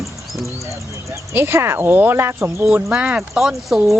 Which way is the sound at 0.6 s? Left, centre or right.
Right.